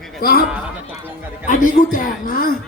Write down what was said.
ครับ อันนี้กูแจกนะ